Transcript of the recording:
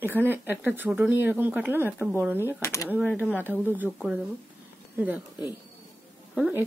এখানে একটা ছোট নিয়ে এরকম কাটলাম, একটা বড় নিয়ে কাটলাম। এবার এটা মাথাগুলো যোগ করে দেবো। দেখো এই হলো।